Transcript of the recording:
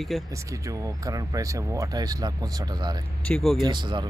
ठीक है। इसकी जो करंट प्राइस है वो 28,59,000 है। ठीक हो गया। 30,000।